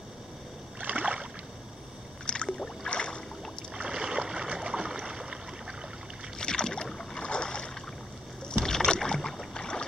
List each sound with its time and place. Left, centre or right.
0.7 s rowboat: right
2.2 s rowboat: left
2.9 s boat: left
3.7 s rowboat: right
4.8 s boat: right
6.3 s boat: left
8.6 s rowboat: centre